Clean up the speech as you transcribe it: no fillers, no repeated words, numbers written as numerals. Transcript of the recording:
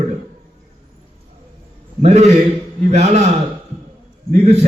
మరి ఈవేళ నీకు.